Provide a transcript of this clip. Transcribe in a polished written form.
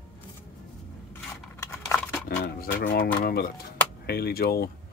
Now, does everyone remember that Haley Joel